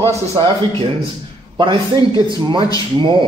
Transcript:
Us as South Africans, but I think it's much more.